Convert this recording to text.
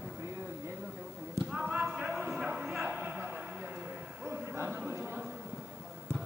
Frío, el hielo, se caliente.